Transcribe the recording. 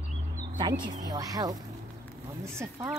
Thank you for your help on the safari.